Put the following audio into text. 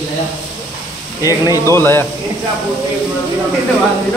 एक नहीं दो लाया।